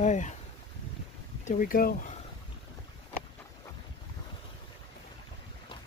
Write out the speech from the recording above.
Okay, there we go.